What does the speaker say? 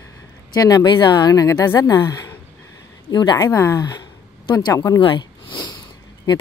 Cho nên là bây giờ là người ta rất là ưu đãi và tôn trọng con người. Người